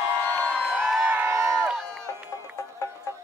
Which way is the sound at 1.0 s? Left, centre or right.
Right.